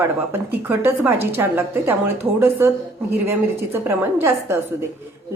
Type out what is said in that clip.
वाढवा, पण तिखटच भाजी छान लागते, त्यामुळे थोडंसं हिरव्या मिरचीचं प्रमाण जास्त असू दे.